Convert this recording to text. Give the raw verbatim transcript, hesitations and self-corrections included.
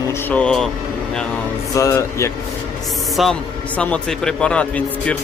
Що е, за, як, сам, сам оцей препарат, він спірт.